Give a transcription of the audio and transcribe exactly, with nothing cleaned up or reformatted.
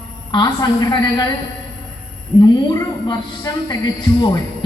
ആ സംഘടനകൾ നൂറ് വർഷം തികച്ചുമ്പോൾ.